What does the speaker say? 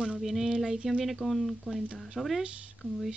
Bueno, la edición viene con 40 sobres, como veis.